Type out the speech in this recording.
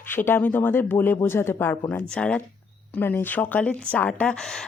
সেটা আমি তোমাদের বলে বোঝাতে পারবো না। যারা মানে সকালে চাটা